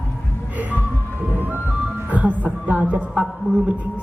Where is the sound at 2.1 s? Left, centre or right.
Right.